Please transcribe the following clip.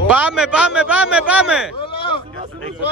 Πάμε, πάμε, πάμε, πάμε!